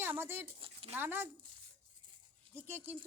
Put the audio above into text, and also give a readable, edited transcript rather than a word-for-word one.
আমাদের নানা দিকে কিন্তু।